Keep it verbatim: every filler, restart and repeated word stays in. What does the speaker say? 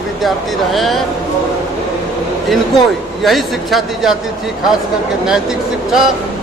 विद्यार्थी रहे हैं। इनको यही शिक्षा दी जाती थी, खास करके नैतिक शिक्षा।